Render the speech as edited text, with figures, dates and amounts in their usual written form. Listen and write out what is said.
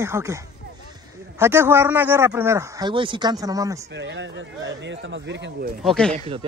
Ok. Hay que jugar una guerra primero. Ay, güey, sí cansa, no mames. Pero ya la nieve está más virgen, güey. Ok.